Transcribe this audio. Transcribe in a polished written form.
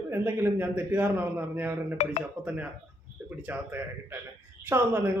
എന്തെങ്കിലും ഞാൻ തെറ്റുകാരനാണെന്ന് പറഞ്ഞാൽ അവരെന്നെ പിടിച്ച് അപ്പം തന്നെ പിടിച്ചകത്ത് ഇട്ടേനെ. പക്ഷെ അതൊന്നും.